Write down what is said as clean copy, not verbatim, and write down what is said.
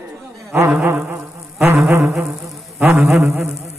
Hello, hello, hello, hello.